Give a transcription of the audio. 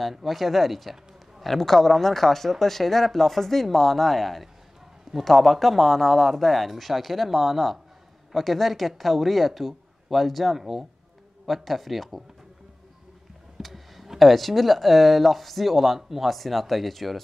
Ve kezalike. Yani bu kavramların karşılıklı şeyler hep lafız değil, mana yani. Mutabaka manalarda yani. Müşakele mana. Ve kezalike tevriyetu vel cem'u ve tefriku. Evet, şimdi lafzi olan muhassinatta geçiyoruz.